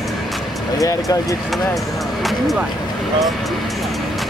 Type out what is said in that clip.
You had to go get some action, huh? Who you like? Huh?